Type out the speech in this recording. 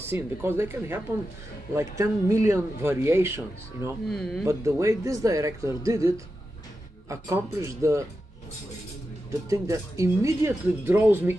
Scene, because they can happen like 10 million variations, you know. But the way this director did it accomplished the thing that immediately draws me.